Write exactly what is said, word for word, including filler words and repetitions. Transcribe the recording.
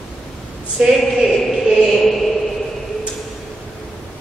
Sé que, que.